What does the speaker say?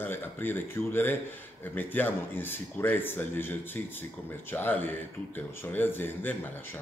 Aprire e chiudere, mettiamo in sicurezza gli esercizi commerciali e tutte, non solo le aziende, ma lasciamo.